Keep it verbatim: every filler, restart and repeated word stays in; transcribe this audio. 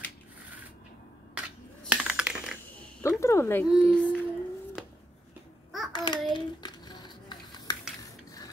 Don't throw like this. Uh-oh.